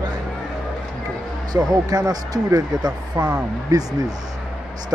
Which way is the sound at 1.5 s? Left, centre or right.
Right.